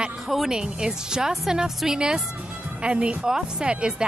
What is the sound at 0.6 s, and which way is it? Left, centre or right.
Speech, centre.